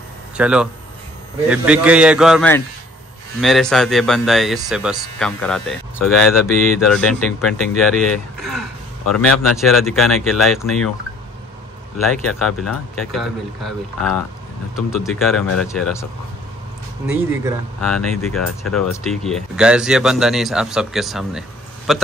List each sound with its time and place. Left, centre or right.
0.4 s speech: centre
12.3 s speech: centre
17.0 s speech: centre